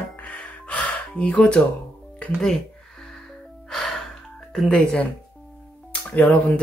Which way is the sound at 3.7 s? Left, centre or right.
Centre.